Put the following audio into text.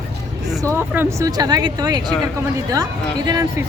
So from ಸೂ ಚೆನ್ನಾಗಿತ್ತು. ಯಕ್ಷಿ ಕರ್ಕೊಂಬಂದಿದ್ದು. ಇದು ನನ್ನ.